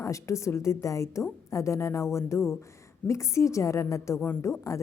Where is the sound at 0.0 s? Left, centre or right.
Left.